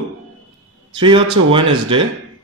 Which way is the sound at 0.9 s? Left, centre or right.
Centre.